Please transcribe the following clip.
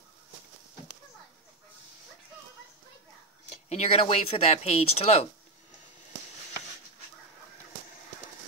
And you're going to wait for that page to load.